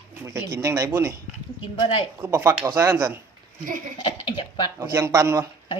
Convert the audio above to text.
มันก็กินจังไดบุนี่ กินบ่ได้ คือบ่ฟักเอาซะคั่นซั่น อยากฟัก เอาเคียงปั่นวะ เอา